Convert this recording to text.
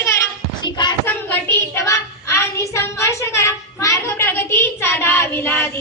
करा, शिका, संघटित व्हा आणि संघर्ष करा, मार्ग प्रगतीचा दाविला.